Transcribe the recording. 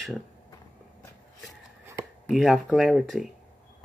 You have clarity.